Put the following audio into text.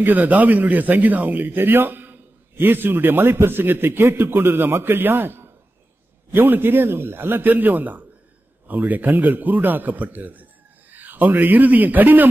சங்கீதம், தாவீதினுடைய சங்கீதம் அவங்களுக்கு தெரியும். இயேசுவினுடைய மலை பிரசங்கத்தை கேட்டுக்கொண்டிருந்த மக்கள் யார்? எவனும் தெரியாதவன் இல்லை, எல்லாம் தெரிஞ்சவன் தான். அவனுடைய கண்கள் குருடாக்கப்பட்டிருந்தது, அவனுடைய இருதயம் கடினம்.